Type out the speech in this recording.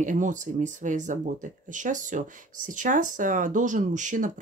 Эмоциями и своей заботой. А сейчас все. Сейчас должен мужчина.